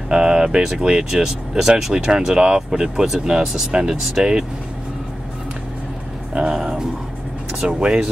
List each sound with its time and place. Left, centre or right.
0.1 s speech: centre
6.3 s speech: centre